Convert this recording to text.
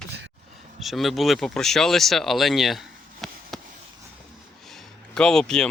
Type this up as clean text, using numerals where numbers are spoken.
Що ми були попрощалися, але ні. Каву п'ємо.